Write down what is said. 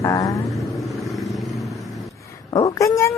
Ah. Oh, ganyan.